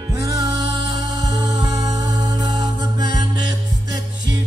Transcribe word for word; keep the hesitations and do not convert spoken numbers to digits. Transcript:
When all of the bandits that you